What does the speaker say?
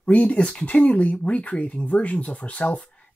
Reed is continually recreating versions of herself.